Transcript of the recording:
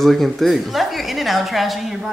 Looking thick. You left your In-N-Out trash in here.